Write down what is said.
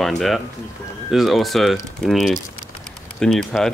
Find out. This is also the new pad.